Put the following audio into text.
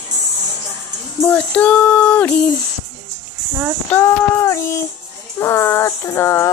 Motori, motori, motori.